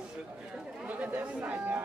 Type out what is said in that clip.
Look at this side, guys.